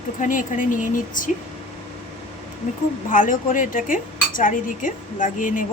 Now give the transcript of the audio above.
একটুখানি এখানে নিয়ে নিচ্ছি। আমি খুব ভালো করে এটাকে চারিদিকে লাগিয়ে নেব।